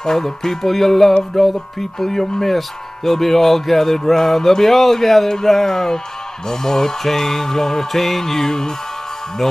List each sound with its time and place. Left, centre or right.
0.0 s speech: centre